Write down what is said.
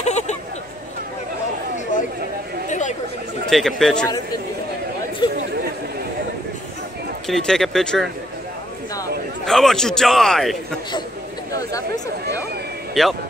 Take a picture. Can you take a picture? No. How about you die? No, is that person real? Yep.